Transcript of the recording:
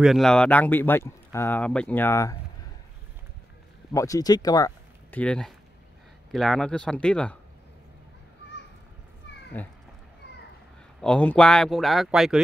Huyền là đang bị bệnh, bọ trĩ chích các bạn. Thì đây này, cái lá nó cứ xoăn tít vào. Đây. Hôm qua em cũng đã quay clip.